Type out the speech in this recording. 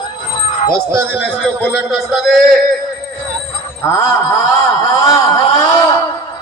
వస్తుంది, next bullet వస్తుంది.